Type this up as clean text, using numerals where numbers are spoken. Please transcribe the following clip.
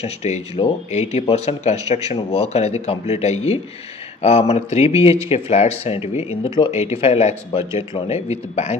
స్టేజ్లో 80% construction work అనేది complete అయ్యి మనకు 3 BHK flats అనేటివి ఇందులో 85 lakhs బడ్జెట్లోనే విత్ బ్యాంక్.